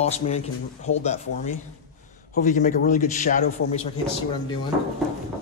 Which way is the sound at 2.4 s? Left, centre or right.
Left.